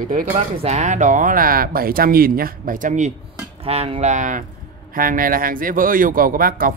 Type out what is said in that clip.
Tới các bác cái giá đó là 700.000 nhá, 700.000. Hàng này là hàng dễ vỡ, yêu cầu các bác cọc.